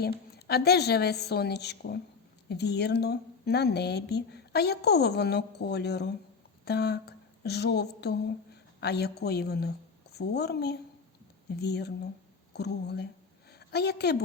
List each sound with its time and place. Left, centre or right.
0.0 s a woman's voice: left